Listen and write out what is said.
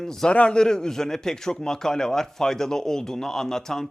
Zararları üzerine pek çok makale var. Faydalı olduğunu anlatan.